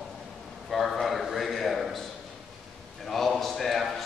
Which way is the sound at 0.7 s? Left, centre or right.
Centre.